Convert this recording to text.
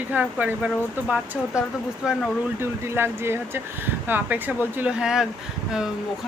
খারাপ করে। এবার ও তো বাচ্চা, ও তারা তো বুঝতে পারে না, ওর উল্টি উল্টি লাগছে হচ্ছে। আপেক্ষা বলছিল হ্যাঁ ওখানে।